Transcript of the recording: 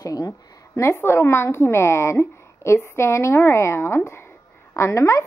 And this little monkey man is standing around under my